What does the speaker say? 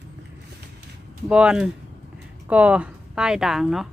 บอน กอป้ายด่างเนาะ